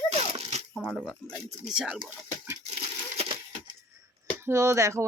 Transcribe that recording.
আমারও গরম লাগছে, বিশাল গরম। তো দেখো।